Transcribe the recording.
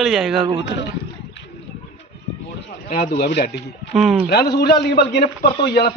जाएगा कबूतर। एह् दूआ बी डैड ही। रैह्न दे सूरज, हाली बल्कि इ'नें परतोई जाना।